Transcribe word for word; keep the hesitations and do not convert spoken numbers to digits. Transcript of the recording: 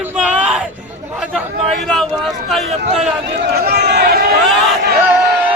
माय, माझ्या माईला वाचता येत नाही.